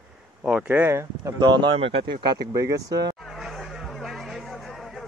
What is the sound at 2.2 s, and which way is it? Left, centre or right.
Speech, right.